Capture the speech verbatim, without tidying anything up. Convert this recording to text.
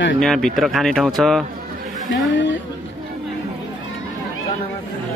यहाँ भित्र खाने ठाउँ छ।